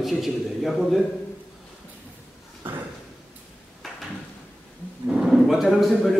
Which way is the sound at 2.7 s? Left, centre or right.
Right.